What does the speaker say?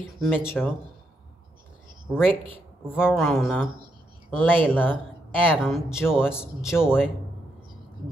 Mitchell, Rick Verona, Layla, Adam, Joyce, Joy.